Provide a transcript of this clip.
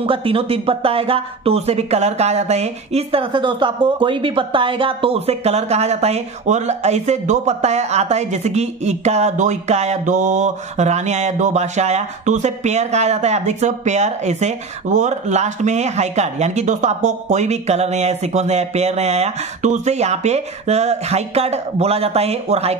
का तीनों तीन पत्ता आएगा तो उसे भी कलर कहा जाता है। इस तरह से दोस्तों आपको कोई भी पत्ता आएगा तो उसे कलर कहा जाता है। और ऐसे दो पत्ता आता है, जैसे कि इक्का, दो इक्का आया, दो रानी आया, दो बादशाह आया, तो उसे पेयर कहा जाता है। आप देख सकते हो पेयर ऐसे। और लास्ट में है हाई कार्ड, यानी कि दोस्तों आपको कोई भी कलर नहीं आया, सीक्वेंस नहीं आया, पेयर नहीं आया, तो उसे यहाँ पे हाई कार्ड बोला जाता है। और हाई